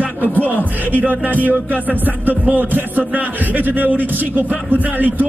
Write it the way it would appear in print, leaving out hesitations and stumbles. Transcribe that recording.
가까워. 이런 날이 올까 상상도 못했어. 나 예전에 우리 치고받고 난리도.